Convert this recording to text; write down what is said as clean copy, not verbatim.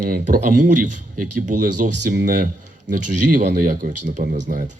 Про амурів, які були зовсім не чужі Івану Яковичу, напевно, ви знаєте.